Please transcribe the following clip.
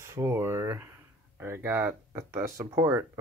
I got the support